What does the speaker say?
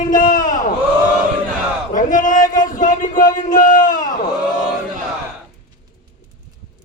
Ranganayaka Swamy Govinda.